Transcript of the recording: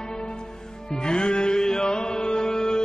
Gül.